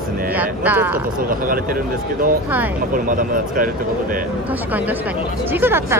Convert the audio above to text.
すね。やった。まあ、ちょっと塗装が剥がれてるんですけど、はい。まあ、これまだまだ使えるってことで。確かに確かに。ジグだったら。